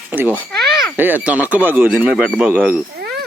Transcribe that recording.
ఇదిగో ఏ తొనక్క బాగు, దీని మీద పెట్టబాగు, ఆగు.